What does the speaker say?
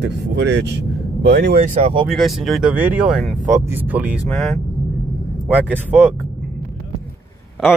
The footage. But anyways, I hope you guys enjoyed the video, and fuck these police, man. Whack as fuck. Oh.